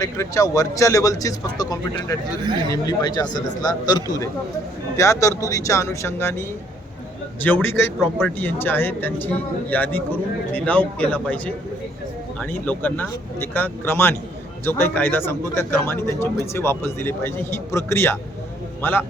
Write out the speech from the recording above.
कलेक्टरच्या वरच्या लेवलचीच फक्त competent authority नेमली पाहिजे, असं त्यातला तरतूद आहे. त्या तरतुदीच्या अनुषंगाने जेवढी काही प्रॉपर्टी यांची आहे त्यांची यादी करून लिलाव केला पाहिजे आणि लोकांना एका क्रमाने, जो काही कायदा सांगतो त्या क्रमाने त्यांचे पैसे वापस दिले पाहिजे. ही प्रक्रिया मला.